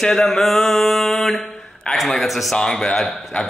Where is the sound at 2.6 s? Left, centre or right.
Centre.